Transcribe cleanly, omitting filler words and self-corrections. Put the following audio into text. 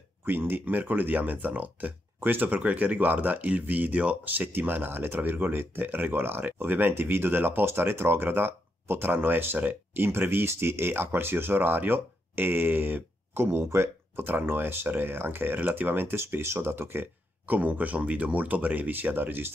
quindi mercoledì a mezzanotte. Questo per quel che riguarda il video settimanale, tra virgolette, regolare. Ovviamente i video della posta retrograda potranno essere imprevisti e a qualsiasi orario e comunque potranno essere anche relativamente spesso, dato che comunque sono video molto brevi sia da registrare.